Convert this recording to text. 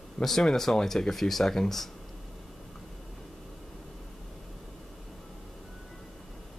I'm assuming this will only take a few seconds.